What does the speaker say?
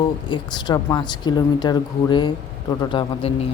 Extra 5 kilometre ঘুরে টোটোটা আমাদের নিয়ে।